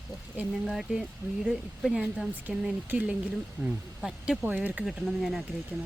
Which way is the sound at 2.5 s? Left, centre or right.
Centre.